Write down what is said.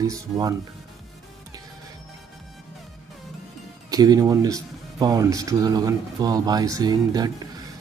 This one. Kevin Owens responds to the Logan Paul by saying that.